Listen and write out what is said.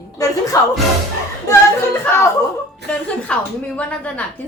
เดินขึ้นเขา เดินขึ้นเขา เดินขึ้นเขานี่มีว่าน่าจะหนักที่